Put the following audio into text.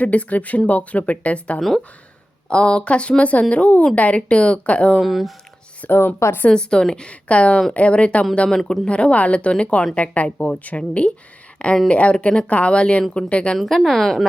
Description బాక్స్లో పెట్టేస్తాను. Customers అందరూ డైరెక్ట్ పర్సన్స్తోనే, ఎవరైతే అమ్ముదాం అనుకుంటున్నారో వాళ్ళతోనే కాంటాక్ట్ అయిపోవచ్చండి. అండ్ ఎవరికైనా కావాలి అనుకుంటే కనుక నా